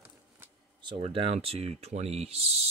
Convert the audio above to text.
So we're down to 20.